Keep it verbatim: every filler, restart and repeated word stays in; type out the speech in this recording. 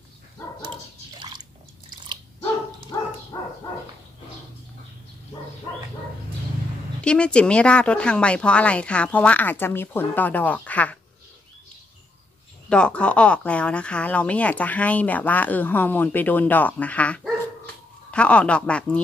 ที่แม่จิ๋มไม่ราดรดทางใบเพราะอะไรคะ เพราะว่าอาจจะมีผลต่อดอกค่ะ ดอกเขาออกแล้วนะคะ เราไม่อยากจะให้แบบว่าเออฮอร์โมนไปโดนดอกนะคะ ถ้าออกดอกแบบนี้